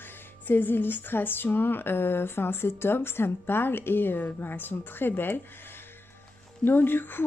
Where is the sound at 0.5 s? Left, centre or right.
Left.